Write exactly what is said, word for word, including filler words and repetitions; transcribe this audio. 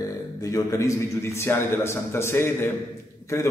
Degli organismi giudiziari della Santa Sede. Credo.